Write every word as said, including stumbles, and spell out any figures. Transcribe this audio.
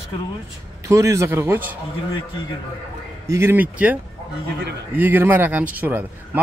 Qirq uch to'rt yuz qirq uch yigirma ikki yigirma. Yigirma ikki yigirma. Yigirma raqam chiqishaveradi.